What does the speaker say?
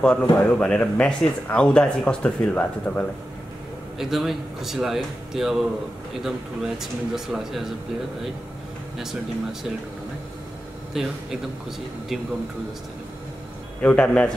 पर्नुभयो भनेर म्यासेज आउँदा चाहिँ कस्तो फिल भएको थियो तपाईँलाई? एकदमै खुसी लाग्यो। त्यो अब एकदम ठुलो एचिभमेन्ट जस्तो लाग्छ as a player है, नेसनल टिममा सेलेक्ट हुनलाई। त्यही हो, एकदम खुसी, dream come true जस्तै। एउटा म्याच।